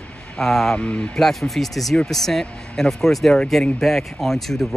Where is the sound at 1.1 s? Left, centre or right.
Centre.